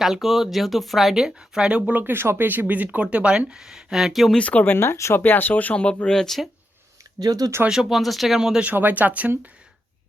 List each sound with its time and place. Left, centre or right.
0.0 s speech: centre
1.9 s speech: right
2.5 s speech: right; by 4.4 s centre
4.4 s speech: left
4.6 s speech: left
5.1 s speech: left
5.7 s speech: left
7.7 s speech: centre
8.7 s speech: right